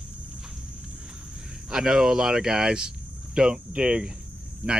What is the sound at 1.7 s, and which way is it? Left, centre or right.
Speech, centre.